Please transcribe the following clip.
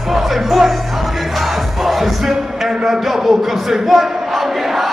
Say what? A zip and a double cup. Say what?